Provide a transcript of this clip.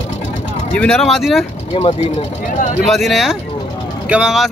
ये भी नरम आदि ना? ये मदीना। ये मदीना है। क्या मांगा?